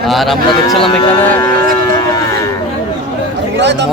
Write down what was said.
আর আমরা দেখছিলাম এখানে।